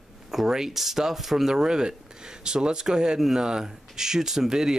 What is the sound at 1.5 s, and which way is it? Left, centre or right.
Speech, centre.